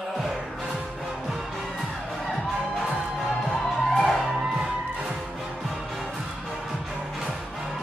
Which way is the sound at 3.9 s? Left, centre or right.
Centre.